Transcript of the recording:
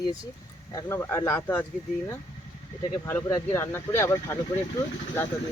দিয়েছি এখন, আর লাতা আজকে দিই না, এটাকে ভালো করে আজকে রান্না করে আবার ভালো করে একটু লাতা দিয়ে।